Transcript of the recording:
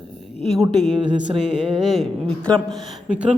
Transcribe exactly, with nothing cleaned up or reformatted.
ഈ കുട്ടി ശ്രീ വിക്രം വിക്രം.